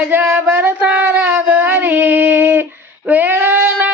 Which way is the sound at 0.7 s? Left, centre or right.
Right.